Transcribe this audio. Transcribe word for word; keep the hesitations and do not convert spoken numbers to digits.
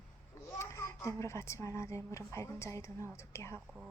뇌물을 받지 말라. 뇌물은 밝은 자의 눈을 어둡게 하고.